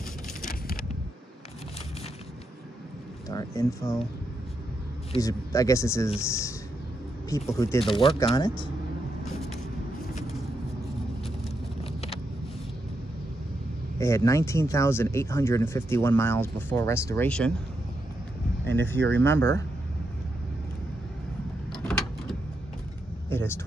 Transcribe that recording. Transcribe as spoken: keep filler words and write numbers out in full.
Dart info. These are, I guess this is people who did the work on it. It had nineteen thousand eight hundred fifty-one miles before restoration. And if you remember, it has